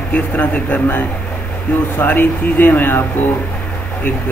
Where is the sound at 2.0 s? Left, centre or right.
Left.